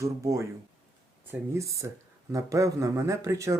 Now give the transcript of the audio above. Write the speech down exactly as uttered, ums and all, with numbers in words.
Журбою. Це місце, напевно, мене причарувало.